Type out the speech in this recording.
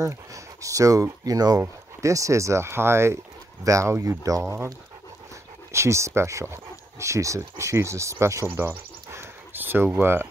So, you know, this is a high value dog. She's special. She's a special dog. So,